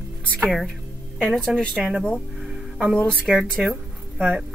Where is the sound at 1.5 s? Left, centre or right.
Centre.